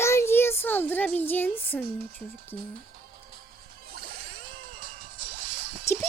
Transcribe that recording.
Öncüye saldırabileceğini sanıyor çocuk ya. Tipi.